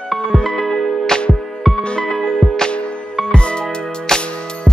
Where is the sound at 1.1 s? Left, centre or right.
Left.